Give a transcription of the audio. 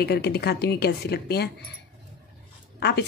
करके दिखाती हूँ कैसी लगती हैं। आप।